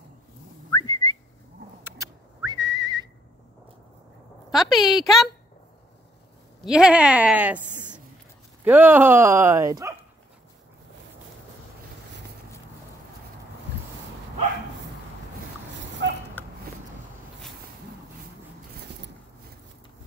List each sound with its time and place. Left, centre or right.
0.7 s whistling: centre
1.9 s whistling: centre
4.5 s speech: centre
6.6 s a woman's voice: centre
16.0 s a sound: right
16.4 s a sound: centre